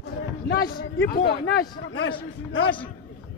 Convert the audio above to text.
Nash, ipo, Nash. Nash, Nash.